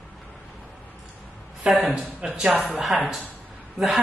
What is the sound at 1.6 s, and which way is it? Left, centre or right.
Speech, centre.